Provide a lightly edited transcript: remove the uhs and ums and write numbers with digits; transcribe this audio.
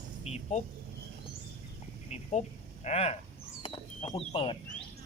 บีบปุ๊บ บีบปุ๊บ แล้วคุณเปิด